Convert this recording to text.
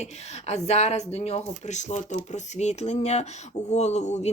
А зараз до нього прийшло то просвітлення у голову. Він